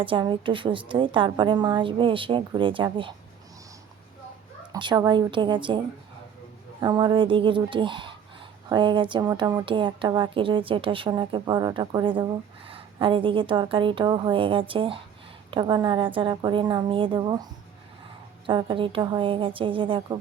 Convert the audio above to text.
আমি একটু সুস্থ হই, তারপরে মা আসবে, এসে ঘুরে যাবে। সবাই উঠে গেছে, আমারও এদিকে রুটি হয়ে গেছে মোটামুটি, একটা বাকি রয়েছে, এটা সোনাকে পরোটা করে দেবো। আর এদিকে তরকারিটাও হয়ে গেছে, তখন নাড়াচাড়া করে নামিয়ে দেবো। তরকারিটা হয়ে গেছে, এই যে দেখো।